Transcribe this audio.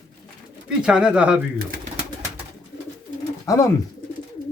Bir tane daha büyüyor. Tamam mı?